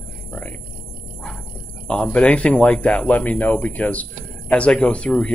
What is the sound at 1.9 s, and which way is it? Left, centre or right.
Speech, centre.